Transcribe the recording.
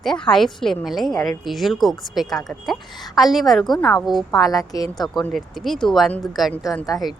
High flame ಮೇಲೆ 2 whistle ಕೂಗಿಸ್ಬೇಕಾಗತ್ತೆ. ಅಲ್ಲಿವರೆಗೂ ನಾವು ಪಾಲಕ್ ಏನು ತೊಗೊಂಡಿರ್ತೀವಿ, ಇದು ಒಂದು ಗಂಟು ಅಂತ ಹೇಳ್ತೀವಿ.